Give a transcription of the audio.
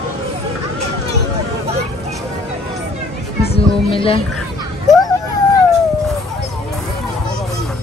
സൂമിലെ.